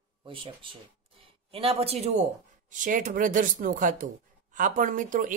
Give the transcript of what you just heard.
હોઈ શકશે. એના પછી જુઓ, શેઠ બ્રધર્સનું ખાતું. આ પણ મિત્રો.